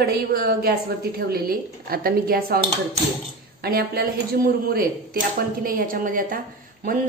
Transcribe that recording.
कढई गॅसवरती ठेवलेली, आता मी गॅस ऑन करते आणि आपल्याला हे जे मुरमुरे आहेत ते आपण की नाही ह्याच्यामध्ये आता मंद.